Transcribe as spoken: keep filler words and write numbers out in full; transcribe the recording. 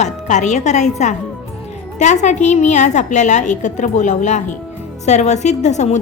कार्य करायचं आहे. त्यासाठी मी आज आपल्याला एकत्र बोलावलं आहे. सर्व सिद्ध समुदाय.